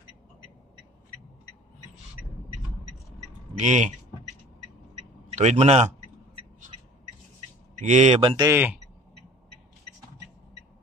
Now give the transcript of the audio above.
Sige. Tuwid mo na. Sige, bante.